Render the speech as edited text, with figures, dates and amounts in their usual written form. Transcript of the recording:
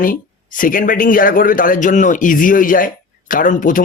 Second batting যারা করবে তাদের জন্য ইজি হয়ে যায়, কারণ প্রথম।